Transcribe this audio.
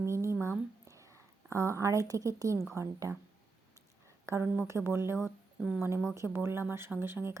Minimum 2.5 থেকে 3 ঘন্টা। কারণ মুখে বললেও, মানে মুখে বললাম আর সঙ্গে সঙ্গে।